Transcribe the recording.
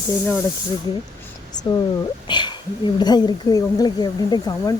தேங்காய் உடைக்கிறதுக்கு. ஸோ இப்படி தான் இருக்குது. உங்களுக்கு எப்படின்ட்டு கமெண்ட்.